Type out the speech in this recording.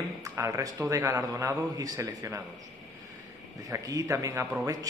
Al resto de galardonados y seleccionados. Desde aquí también aprovecho.